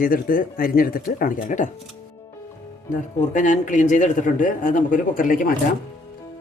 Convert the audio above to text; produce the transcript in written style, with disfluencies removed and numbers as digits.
ചെയ്തെടുത്ത് അരിഞ്ഞെടുത്തിട്ട് കാണിക്കാം കേട്ടോ. കൂർക്ക ഞാൻ ക്ലീൻ ചെയ്തെടുത്തിട്ടുണ്ട്. അത് നമുക്കൊരു കുക്കറിലേക്ക് മാറ്റാം.